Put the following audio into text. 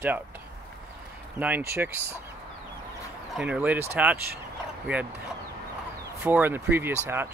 Out. 9 chicks in our latest hatch. We had 4 in the previous hatch.